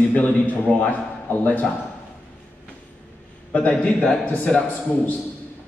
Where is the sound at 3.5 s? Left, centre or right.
Left.